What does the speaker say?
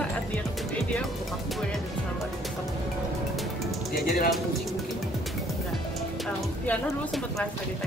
At the end of the day dia bokap gue dan selalu ada di samping gue. Diajarin alat musik mungkin? Enggak. Piano dulu sempat les dari.